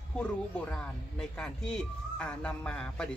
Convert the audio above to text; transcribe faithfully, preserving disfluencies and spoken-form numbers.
ผู้รู้โบราณในการที่นำมาประดิษ